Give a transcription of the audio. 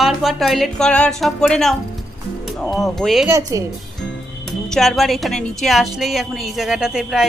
তারপর টয়লেট করার সব করে নাও, হয়ে গেছে। দু চারবার এখানে নিচে আসলেই এখন এই জায়গাটাতে প্রায়।